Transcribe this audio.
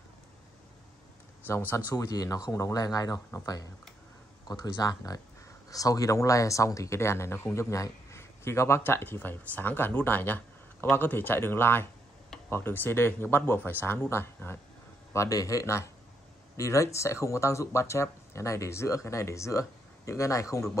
Dòng Sansui thì nó không đóng le ngay đâu, nó phải có thời gian đấy. Sau khi đóng le xong thì cái đèn này nó không nhấp nháy. Khi các bác chạy thì phải sáng cả nút này nhá. Các bác có thể chạy đường line hoặc đường CD nhưng bắt buộc phải sáng nút này. Đấy. Và để hệ này direct sẽ không có tác dụng bắt chép. Cái này để giữa, cái này để giữa. Những cái này không được.